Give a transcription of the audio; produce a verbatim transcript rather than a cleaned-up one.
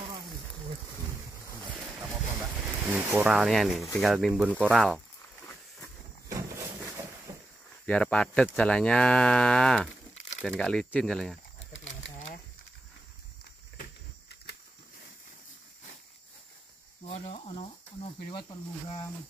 Ini koralnya nih, tinggal nimbun koral. Biar padat jalannya, biar nggak licin jalannya. Ono ono ono liwat kon munggah.